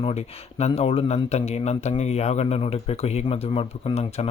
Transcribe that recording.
ನೋಡಿ, ಅವಳು ನನ್ನ ತಂಗಿ, ನನ್ನ ತಂಗಿಗೆ ಯಾವ ಗಂಡನ ಹುಡುಕಬೇಕು, ಹೇಗೆ ಮದುವೆ ಮಾಡಬೇಕು ಅಂತ ನಂಗೆ ಚೆನ್ನಾಗಿ.